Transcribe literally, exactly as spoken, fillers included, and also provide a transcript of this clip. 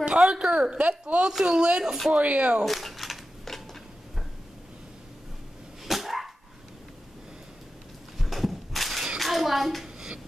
Parker, that's a little too little for you. I won.